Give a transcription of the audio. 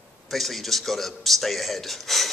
Basically, you just got to stay ahead.